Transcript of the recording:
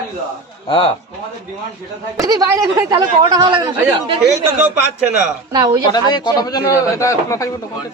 হ্যাঁ। যদি বাইরে বেরোই তাহলে পরোটা ভালো লাগে না। এই তো কেউ পাচ্ছে না। না, ওই যে কটা থেকে কটা পর্যন্ত এটা খোলা থাকবে দোকানটা?